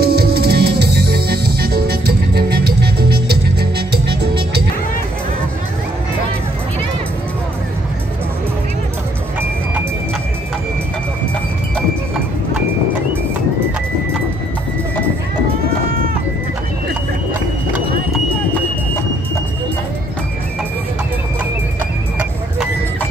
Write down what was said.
(no speech)